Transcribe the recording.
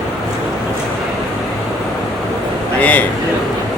นี่